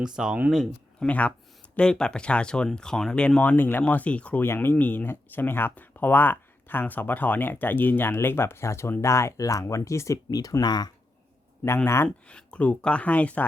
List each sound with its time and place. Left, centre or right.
0.2 s speech: centre
0.9 s speech: centre
4.4 s speech: left
10.2 s speech: left
12.0 s speech: centre